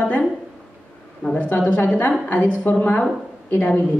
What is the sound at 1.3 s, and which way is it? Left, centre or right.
A woman's voice, left.